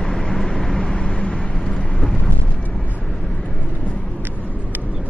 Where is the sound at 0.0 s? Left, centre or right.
Centre.